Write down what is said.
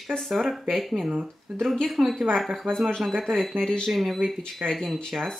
45 минут. В других мультиварках возможно готовить на режиме выпечка 1 час.